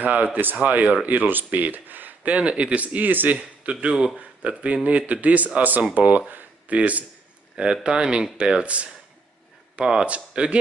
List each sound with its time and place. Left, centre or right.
0.0 s speech: right
2.3 s speech: right
3.8 s speech: right
7.5 s speech: centre